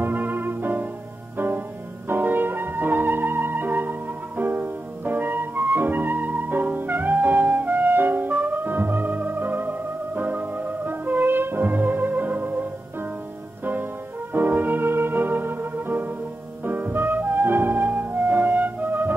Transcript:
(no speech)